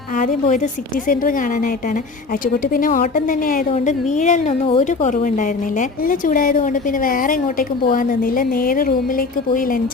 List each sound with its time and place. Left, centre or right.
0.2 s a woman's voice: left
2.7 s a woman's voice: left